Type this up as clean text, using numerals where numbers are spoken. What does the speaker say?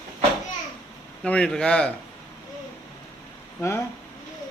என்ன பண்ணிட்டு இருக்க? ஆ?